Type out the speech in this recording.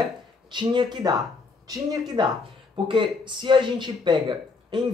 Tinha que dar, tinha que dar. Porque se a gente pega em